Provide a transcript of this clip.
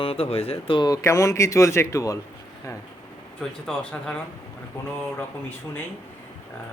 মতো হয়েছে, তো কেমন কি চলছে একটু বল। হ্যাঁ, চলছে তো অসাধারণ, মানে কোনো রকম ইস্যু নেই।